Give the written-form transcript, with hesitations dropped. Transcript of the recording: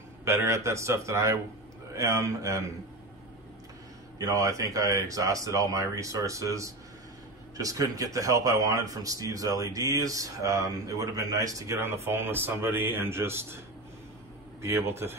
Better at that stuff than I am, and you know, I think I exhausted all my resources. Just couldn't get the help I wanted from StevesLEDs. It would have been nice to get on the phone with somebody and just be able to